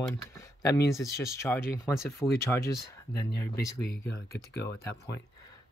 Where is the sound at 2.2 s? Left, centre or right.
Centre.